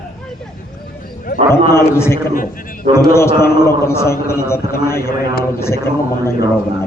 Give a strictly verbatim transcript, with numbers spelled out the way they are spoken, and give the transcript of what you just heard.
పద్నాలుగు సెకండ్లు. తొమ్మిదవ స్థానంలో కొనసాగుతున్న జత కన్నా ఇరవై నాలుగు సెకండ్లు ముందంజలో ఉన్నారు.